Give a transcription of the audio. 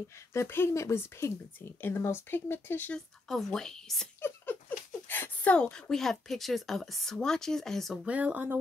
The pigment was pigmenting in the most pigmentitious of ways. So we have pictures of swatches as well on the